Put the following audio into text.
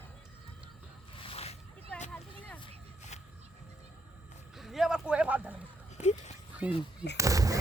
আবার কয়ে ভাত।